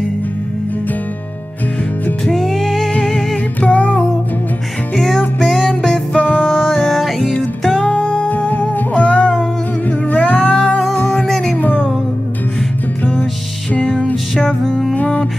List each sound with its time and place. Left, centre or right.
2.3 s music: centre
2.9 s music: centre
3.6 s music: left
4.9 s music: centre
6.1 s music: left
6.4 s music: centre
7.8 s music: left
11.2 s music: centre
11.5 s music: left
13.7 s music: left
14.3 s music: centre
15.0 s music: left